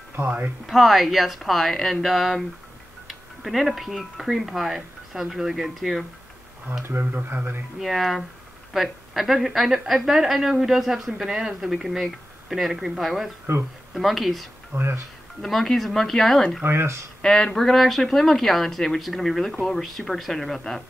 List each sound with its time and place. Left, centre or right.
0.7 s speech: centre
3.1 s a sound: centre
4.2 s speech: centre
6.8 s speech: right
7.8 s speech: centre
14.8 s speech: right
15.4 s speech: centre
16.6 s speech: right
17.2 s speech: centre